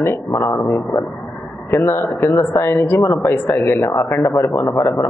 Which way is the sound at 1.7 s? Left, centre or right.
Left.